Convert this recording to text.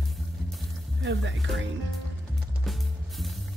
of that cream.